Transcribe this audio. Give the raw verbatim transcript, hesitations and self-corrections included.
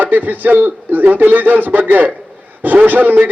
Artificial intelligence ಬಗ್ಗೆ, social media.